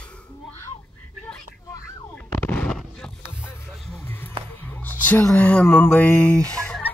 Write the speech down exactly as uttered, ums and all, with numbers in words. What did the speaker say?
चल रहे हैं मुंबई।